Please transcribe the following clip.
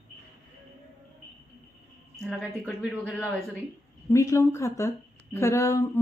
ह्याला काय तिखट मीठ वगैरे लावायचं नाही? मीठ लावून खातात खरं.